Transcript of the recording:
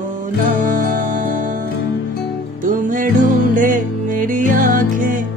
ना, तुम्हें ढूंढे मेरी आंखें।